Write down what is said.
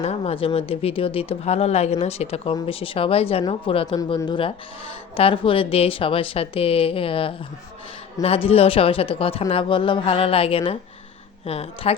মাঝে মধ্যে ভিডিও দিতে ভালো লাগে না, সেটা কম বেশি সবাই জানো পুরাতন বন্ধুরা। তারপরে দেই সবার সাথে না দিলেও সবার সাথে কথা না বললেও ভালো লাগে না। থাক।